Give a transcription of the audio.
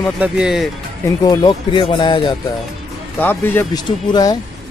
मतलब ये इनको लोकप्रिय बनाया जाता है। तो आप भी जब बिष्टुपुर आए।